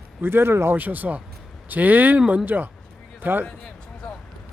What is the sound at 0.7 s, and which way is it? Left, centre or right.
Speech, right.